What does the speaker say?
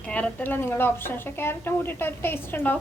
ക്യാരറ്റെല്ലാം നിങ്ങളുടെ ഓപ്ഷൻ, പക്ഷേ ക്യാരറ്റും കൂട്ടിയിട്ട് ഒരു ടേസ്റ്റ് ഉണ്ടാവും.